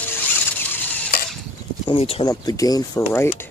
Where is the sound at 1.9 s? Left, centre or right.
Left.